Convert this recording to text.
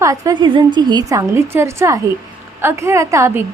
पाचव्या सीझनचीही चांगलीच चर्चा आहे. अखेर आता बिग.